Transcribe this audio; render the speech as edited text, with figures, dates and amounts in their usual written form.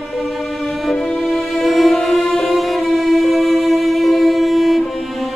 (no speech)